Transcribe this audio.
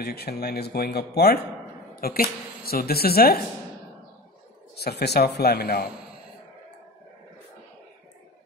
Projection line is going upward. Okay, so this is a surface of lamina.